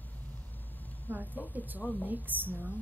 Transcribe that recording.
I think it's all mixed now.